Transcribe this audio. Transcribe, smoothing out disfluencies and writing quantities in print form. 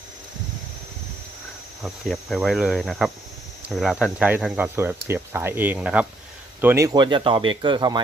เอาเสียบไปไว้เลยนะครับ เวลาท่านใช้ท่านก็เสียบสายเองนะครับ ตัวนี้ควรจะต่อเบรกเกอร์เข้ามา